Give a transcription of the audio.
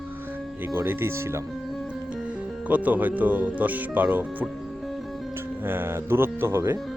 এই ঘরেতেই ছিলাম। কত হয়তো 10-12 ফুট দূরত্ব হবে।